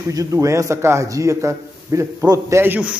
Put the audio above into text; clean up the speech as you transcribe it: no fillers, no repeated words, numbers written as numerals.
De doença cardíaca, beleza? Protege o